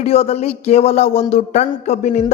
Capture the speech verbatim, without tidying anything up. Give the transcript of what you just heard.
ವಿಡಿಯೋದಲ್ಲಿ ಕೇವಲ ಒಂದು ಟನ್ ಕಬ್ಬಿನಿಂದ.